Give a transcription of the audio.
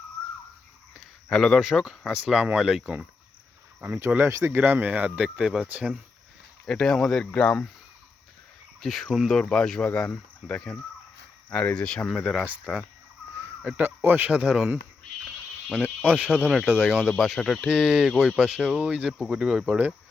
Hello দর্শক, আসসালামু আলাইকুম। আমি চলে আসছি গ্রামে, আর দেখতে পাচ্ছেন এটাই আমাদের গ্রাম। কি সুন্দর বাঁশবাগান দেখেন, আর এই যে সামনে রাস্তা, এটা অসাধারণ, মানে অসাধারণ একটা জায়গা। আমাদের বাসাটা ঠিক ওই পাশে, ওই যে পুকুরের ওই পাড়ে।